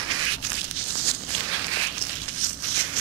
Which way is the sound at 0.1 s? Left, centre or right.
Right.